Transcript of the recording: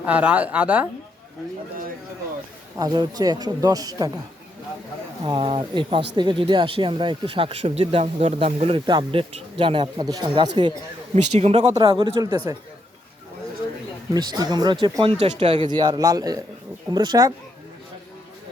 আর আদা? আদা হচ্ছে 110 টাকা। আর এই পাশ থেকে যদি আসি আমরা একটু শাকসবজির দাম দর দামগুলোর একটু আপডেট জানাই আপনাদের সঙ্গে। আজকে মিষ্টি কুমড়া কত টাকা করে চলতেছে? মিষ্টি কুমড়া হচ্ছে 50 টাকা কেজি। আর লাল কুমড়োর শাক?